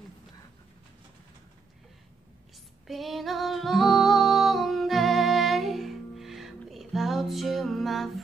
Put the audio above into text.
It's been a long day without you, my.